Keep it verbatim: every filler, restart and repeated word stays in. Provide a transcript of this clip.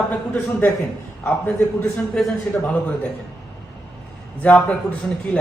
আপনি কোটেশন দেখেন, আপনি যে কোটেশন পেয়েছেন সেটা ভালো করে দেখেন যে আপনার কোটেশনে কী।